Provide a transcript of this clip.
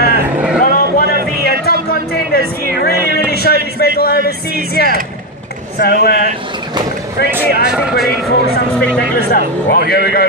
One of the top contenders. He really, really showed his mettle overseas here. So, frankly, I think we're in for some spectacular stuff. Well, here we go.